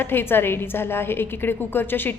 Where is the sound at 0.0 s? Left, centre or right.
Left.